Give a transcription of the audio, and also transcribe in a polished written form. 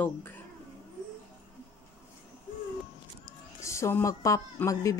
So, magbibigay.